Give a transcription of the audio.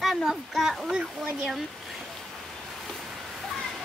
Остановка. Выходим.